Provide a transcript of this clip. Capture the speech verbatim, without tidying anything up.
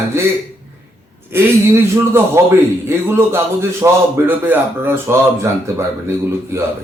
যে এই জিনিসগুলো তো হবেই, এগুলো কাগজে সব বেরোবে, আপনারা সব জানতে পারবেন এগুলো কি হবে।